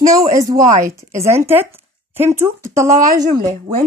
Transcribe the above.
Snow is white, isn't it? فهمتوا؟ تطلعوا على الجملة وين.